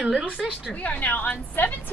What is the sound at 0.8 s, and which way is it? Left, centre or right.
Speech, left.